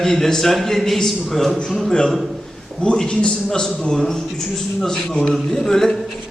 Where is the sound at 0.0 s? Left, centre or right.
Centre.